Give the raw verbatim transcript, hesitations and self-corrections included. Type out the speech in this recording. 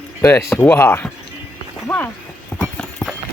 Wes, wah. Wah.